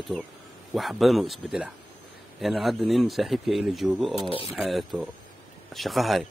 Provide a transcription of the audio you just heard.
Wax badan oo isbedela. Hadda nin saaxiibkay ila joogo oo maxay ahato shaqahay.